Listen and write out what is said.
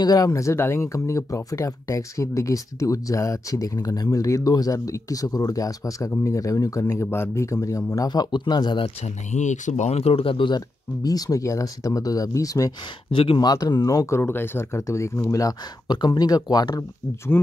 अगर आप नज़र डालेंगे कंपनी के profit after tax की, देखिए स्थिति उतना ज़्यादा अच्छी देखने को नहीं मिल रही है। 2100 करोड़ के आसपास का कंपनी का रेवेन्यू करने के बाद भी कंपनी का मुनाफा उतना ज़्यादा अच्छा नहीं। 152 करोड़ का 2020 में किया था, सितंबर 2020 में, जो कि मात्र 9 करोड़ का इस बार करते हुए देखने को मिला। और कंपनी का क्वार्टर जून।